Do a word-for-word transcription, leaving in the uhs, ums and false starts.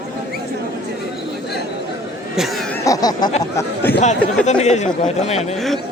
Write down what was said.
తిరుపతి చేసిన కానీ.